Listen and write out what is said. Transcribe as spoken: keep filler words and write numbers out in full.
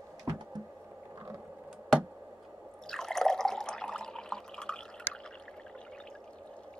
(no speech)